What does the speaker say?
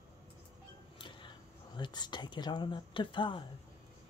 Let's take it on up to 5.